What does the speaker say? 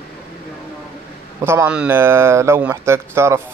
وطبعا لو محتاج تعرف.